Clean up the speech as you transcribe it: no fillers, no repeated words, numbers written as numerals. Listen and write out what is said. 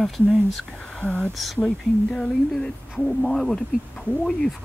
Afternoon's hard sleeping, darling. Look at that paw, my, what a big paw you've